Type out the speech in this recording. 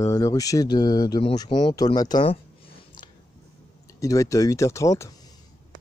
Le rucher de Montgeron, tôt le matin. Il doit être 8h30.